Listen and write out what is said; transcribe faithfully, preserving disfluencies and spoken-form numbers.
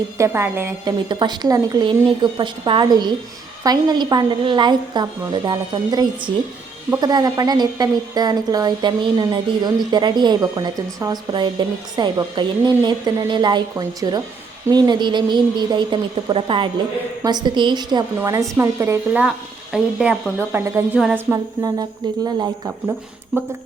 ಇತ್ತೆ ಪಾಡ್ಲೆ ನೆತ್ತ ಮಿತ್ತ್ ಫಸ್ಟ್ಲ ನಿಕುಲು ಎಣ್ಣೆಗ್ ಫಸ್ಟ್ ಪಾಡೊಲಿ, ಫೈನಲಿ ಪಾಂಡಲ ಲಾಯ್ಕ್ ಆಪುಂಡು, ದಾಲ ತೊಂದರೆ ಇಜ್ಜಿ. ಬೊಕ್ಕ ದಾದ ಪಂಡ ನೆತ್ತ ಮಿತ್ತ್ ನಿಕುಲು ಇತ್ತೆ ಮೀನುನ ದೀದ್ ಉಂದು ಇತ್ತೆ ರೆಡಿ ಆಯಿ ಬೊಕ್ಕ ಉಂದು ಸಾಸ್ ಪೂರ ಎಡ್ಡೆ ಮಿಕ್ಸ್ ಆಯಿ ಬೊಕ್ಕ ಎಣ್ಣೆ ಎಣ್ಣೆ ಇತ್ತುಂಡನೆ ಲಾಯ್ಕ್ ಒಂಚೂರು ಮೀನು ದೀಲೆ, ಮೀನು ದೀದ್ ಐತ ಮಿತ್ತ್ ಪೂರ ಪಾಡ್ಲೆ, ಮಸ್ತ್ ಟೇಸ್ಟಿ ಆಪುಂಡು. ವನಸ್ ಮಲ್ಪೆರೆಗ್ಲ ಎಡ್ಡೆ ಆಪುಂಡು, ಪಂಡ ಗಂಜಿ ವನಸ್ ಮಲ್ಪುನಕ್ಲೆಗ್ಲ ಲಾಯ್ಕ್ ಆಪುಂಡು. ಬೊಕ್ಕ.